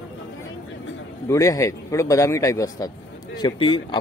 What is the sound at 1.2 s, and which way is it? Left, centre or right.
Speech, centre.